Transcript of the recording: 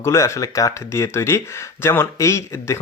গুলো আসলে কাঠ দিয়ে তৈরি। যেমন এই দেখুন।